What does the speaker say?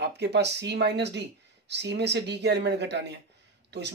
आपके पास C minus D, C में से डी के एलिमेंट घटाने हैं, तो इसमें।